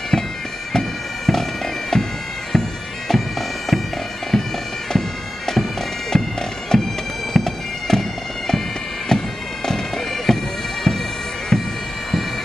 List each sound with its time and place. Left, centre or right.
0.1 s bagpipes: centre
6.1 s bagpipes: centre
9.1 s bagpipes: centre